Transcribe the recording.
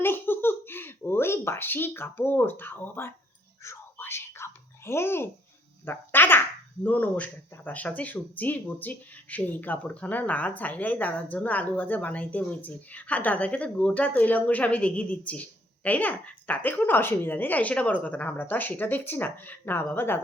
নেই। ওই বাসি কাপড়, তাও আবার সবাসের কাপড়। হ্যাঁ দাদা নো নমস্কার, দাদার সাথে শুচ্ছিস বলছিস, সেই কাপড়খানা না ছাইরাই দাদার জন্য আলু ভাজা বানাইতে বলছি, আর দাদাকে তো গোটা তৈলঙ্গ স্বামী দেখিয়ে দিচ্ছিস, তাই না? তাতে কোনো অসুবিধা নেই, যাই সেটা বড় কথা না, আমরা তো আর সেটা দেখছি না। না বাবা, দাদা।